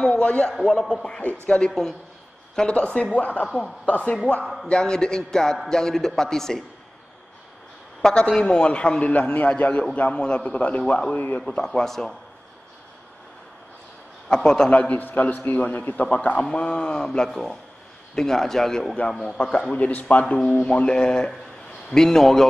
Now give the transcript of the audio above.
Royak walaupun pahit sekalipun. Kalu tok se buat tak apo. Tok se buat, jange duk ingkar, jange duduk ปฏิเสธ. Pakat terimo, alhamdulillah, ni ajare ugamo, tapi aku tok leh buat weh, aku tok kuaso. Apatah lagi kalu sekironyo kito pakat amal belako denge ajare ugamo, pakat jadi sepadu, molek, bino ore.